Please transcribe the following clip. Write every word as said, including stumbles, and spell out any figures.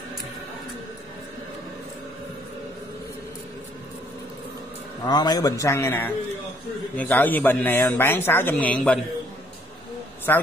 Đó, mấy cái bình xăng này nè, như cỡ như bình này mình bán sáu trăm ngàn bình.